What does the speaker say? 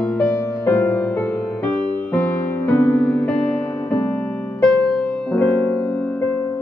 (no speech)